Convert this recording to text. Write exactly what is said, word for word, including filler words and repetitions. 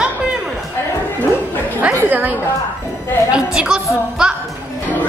アイスじゃないんだ。いちご酸っぱ。